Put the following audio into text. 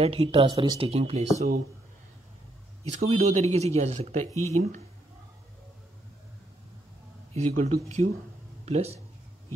That heat transfer is taking place. So इसको भी दो तरीके से किया जा सकता है, E in is equal to Q plus.